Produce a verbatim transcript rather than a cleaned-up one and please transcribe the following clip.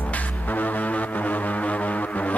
(no speech)